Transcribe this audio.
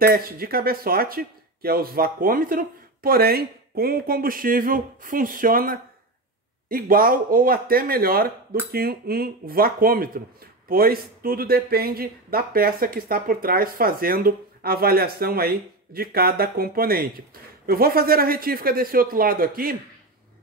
Teste de cabeçote, que é os vacômetros, porém com o combustível funciona igual ou até melhor do que um vacômetro, pois tudo depende da peça que está por trás fazendo a avaliação aí de cada componente. Eu vou fazer a retífica desse outro lado aqui.